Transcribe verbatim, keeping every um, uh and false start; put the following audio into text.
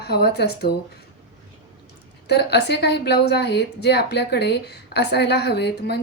हवाच असतो. तर असे काही ब्लाऊज आहेत जे आपल्याकडे असायला हवेत. म्हणजे.